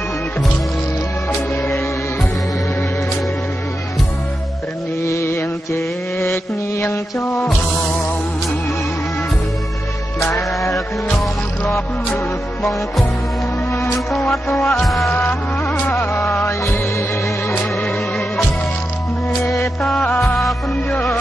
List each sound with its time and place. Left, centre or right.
1.5 s music: left
5.0 s mantra: left
10.3 s music: left
13.7 s music: left
14.3 s music: centre
15.7 s music: left
19.4 s music: left
20.3 s music: centre